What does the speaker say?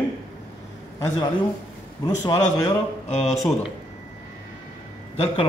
هنزل عليهم بنص معلقه صغيرة صودا. ده.